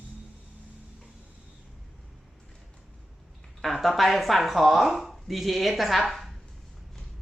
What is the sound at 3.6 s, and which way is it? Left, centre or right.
Speech, centre.